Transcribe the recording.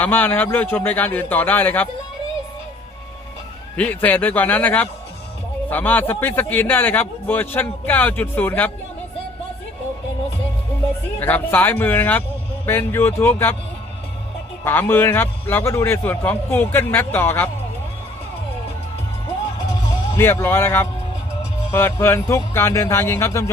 ามารถนะครับเลือกชมรายการอื่นต่อได้เลยครับ พิเศษไปกว่านั้นนะครับ สามารถ split screen ได้เลยครับเวอร์ชัน9.0 ครับ นะครับซ้ายมือนะครับเป็น YouTube ครับ ขวามือนะครับ เราก็ดูในส่วนของ Google Map ต่อครับ เรียบร้อยแล้วครับ เปิดเพลินทุกการเดินทางจริงครับท่านผู้ชม